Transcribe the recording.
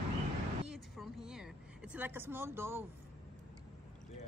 See it from here. It's like a small dove. Yeah.